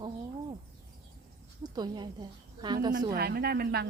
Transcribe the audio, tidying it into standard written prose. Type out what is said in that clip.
โอ้ ตัวใหญ่แต่หางก็สวย มันถ่ายไม่ได้มันบัง